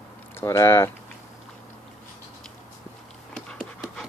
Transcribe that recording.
Cora.